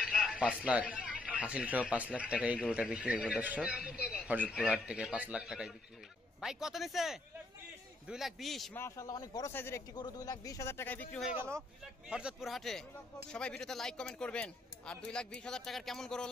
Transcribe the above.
5 লাখ হাসিল সহ 5 লাখ টাকা এই গরুটা বিক্রি হয়ে গেল দর্শক। হযরতপুর হাট থেকে 5 লাখ টাকায় বিক্রি হয়ে গেল। ভাই কত নিছে? 2,20,000। মাশাআল্লাহ, অনেক বড় সাইজের একটি গরু 2,20,000 টাকায় বিক্রি হয়ে গেল হযরতপুর হাটে। সবাই ভিডিওতে লাইক কমেন্ট করবেন। আর 2,20,000 টাকার কেমন গরু।